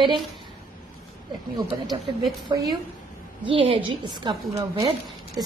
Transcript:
Let me open it up a bit for you. ये है जी इसका पूरा web.